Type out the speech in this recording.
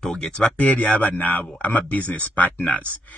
Tollgates bapele abanabo, ama business partners.